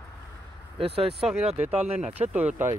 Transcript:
Էս այս սաղ իրա դետալներն է, չէ՞ Toyota-ի։